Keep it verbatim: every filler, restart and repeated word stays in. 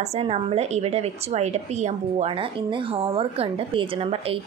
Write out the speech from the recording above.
നമ്മൾ ഇവിടെ വെച്ച് വൈൻഡപ്പ് ചെയ്യാൻ പോവുകയാണ്. ഇന്ന് ഹോംവർക്ക് ഉണ്ട്, page number eight.